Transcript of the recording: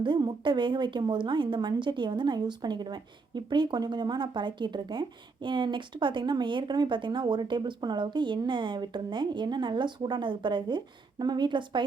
வந்து முட்டை வேக வைக்கும் போதெல்லாம் இந்த மண்சட்டியை வந்து நான் யூஸ் பண்ணிக்கிடுவேன். இப்படி கொஞ்சம் கொஞ்சமாக நான் பழக்கிட்டு இருக்கேன். நெக்ஸ்ட் பார்த்திங்கன்னா நம்ம ஏற்கனவே பார்த்திங்கன்னா 1 டேபிள் ஸ்பூன் அளவுக்கு எண்ணெய் விட்டுருந்தேன். எண்ணெய் நல்லா சூடானதுக்கு பிறகு நம்ம வீட்டில்.